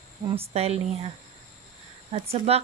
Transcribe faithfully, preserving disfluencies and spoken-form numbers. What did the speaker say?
Ang style niya. At sa back.